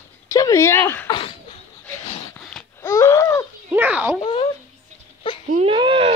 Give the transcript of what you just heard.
Come here. No. No.